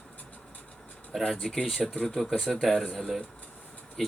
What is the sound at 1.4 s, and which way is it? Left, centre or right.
Speech, centre.